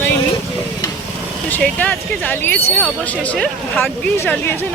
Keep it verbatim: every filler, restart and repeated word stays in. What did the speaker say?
তো সেটা আজকে জ্বালিয়েছে অবশেষে, ভাগ্যেই জ্বালিয়েছে।